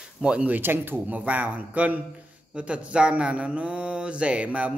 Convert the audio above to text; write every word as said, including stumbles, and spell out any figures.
Mọi người tranh thủ mà vào hàng cân. Nó thật ra là nó, nó rẻ mà.